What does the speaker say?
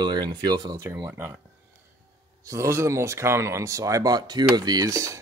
And the fuel filter and whatnot. So those are the most common ones. So I bought two of these.